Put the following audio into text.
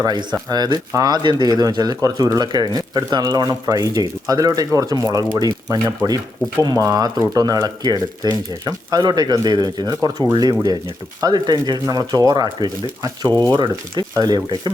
റൈസാണ്. അതായത് ആദ്യം എന്ത് ചെയ്തെന്ന് വെച്ചാൽ കുറച്ച് ഉരുളക്കിഴങ്ങ് എടുത്ത് നല്ലവണ്ണം ഫ്രൈ ചെയ്തു. അതിലോട്ടേക്ക് കുറച്ച് മുളക് പൊടി, മഞ്ഞപ്പൊടി, ഉപ്പും മാത്രം ഇട്ടൊന്ന് ഇളക്കി എടുത്തതിന് ശേഷം അതിലോട്ടേക്ക് എന്ത് ചെയ്തെന്ന് വെച്ച് കഴിഞ്ഞാൽ കുറച്ച് ഉള്ളിയും കൂടി അരിഞ്ഞിട്ടു. അതിട്ടതിന് ശേഷം നമ്മൾ ചോറാക്കി വെച്ചിട്ടുണ്ട്. ആ ചോറെടുത്തിട്ട് അതിലേക്കോട്ടേക്ക്.